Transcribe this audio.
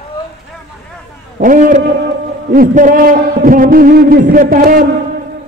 और इस तरह खामी हुई जिसके कारण।